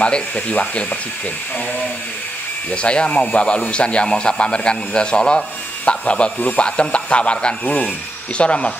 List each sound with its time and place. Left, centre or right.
0.0 s speech: left
2.7 s speech: left